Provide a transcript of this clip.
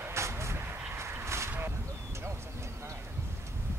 No, it's at that time.